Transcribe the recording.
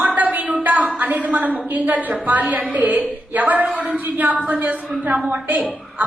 మాట వినుట అనేది మనం ముఖ్యంగా చెప్పాలి అంటే ఎవరి గురించి జ్ఞాపకం చేసుకుంటాము అంటే